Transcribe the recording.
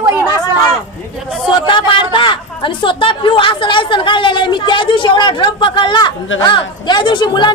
स्वतः पाडता आणि स्वतः पिऊ असं लायसन काढलेलं आहे. मी त्या दिवशी एवढा ड्रम पकडला, त्या दिवशी मुलांना.